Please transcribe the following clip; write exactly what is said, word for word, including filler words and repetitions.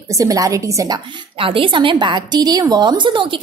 Similarities ഉണ്ടാവും. അതേസമയം ബാക്ടീരിയയും വേംസും നോക്കി.